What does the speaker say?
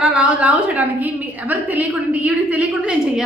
లావు చేయడానికి మీ ఎవరికి తెలియకుండా, ఈవిడికి తెలియకుండా నేను చెయ్యాలి.